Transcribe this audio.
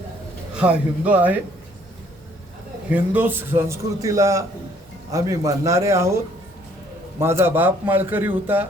हा हिंदू आहे. हिंदू संस्कृतीला आम्ही मानणारे आहोत. माझा बाप माळकरी होता.